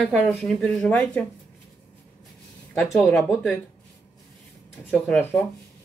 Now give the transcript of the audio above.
Мои хорошие, не переживайте. Котел работает. Все хорошо.